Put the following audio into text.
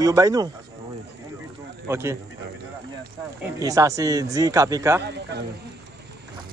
Yo bay nou? Wi. Ok. E sa se diri KPK. Wi.